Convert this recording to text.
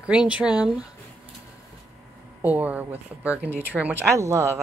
Green trim or with a burgundy trim, which I love.